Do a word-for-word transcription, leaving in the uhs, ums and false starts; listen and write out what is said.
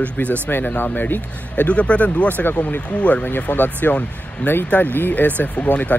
Është biznesmene në Amerikë, e duke pretenduar se ka komunikuar me një fondacion në Itali e se Fugoni tani.